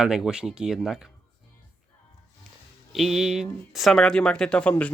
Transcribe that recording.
Głośniki jednak. I sam radiomagnetofon brzmi.